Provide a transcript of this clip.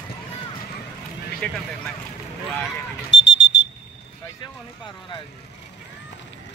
पीछे कर देना, वो आगे है। कैसे वो नहीं पार हो रहा है जी?